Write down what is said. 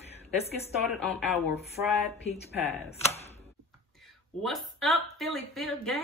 Let's get started on our fried peach pies. What's up, Philly Phil Gang?